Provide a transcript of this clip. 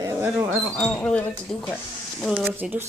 I don't really like to do crap. I really like to do.